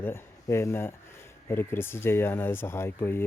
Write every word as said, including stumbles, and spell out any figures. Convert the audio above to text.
പിന്നെ ഒരു കൃഷി ചെയ്യാൻ അത് സഹായിക്കും. ഈ.